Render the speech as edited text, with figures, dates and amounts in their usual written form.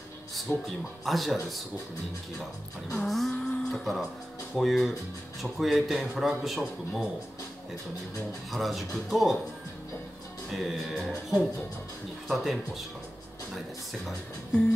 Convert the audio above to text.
すごく今アジアですごく人気があります。だからこういう直営店フラッグショップも、日本原宿と、香港に2店舗しかないです、世界で。